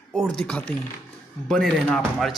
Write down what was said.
और दिखाते हैं। बने रहना आप हमारे।